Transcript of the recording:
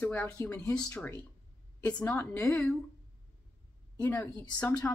Throughout human history. It's not new. You know, sometimes.